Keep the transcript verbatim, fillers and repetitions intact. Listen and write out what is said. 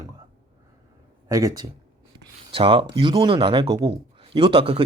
거야. 알겠지? 자, 유도는 안 할 거고 이것도 아까 그.